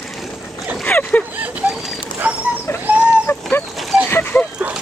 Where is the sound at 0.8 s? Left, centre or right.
Left.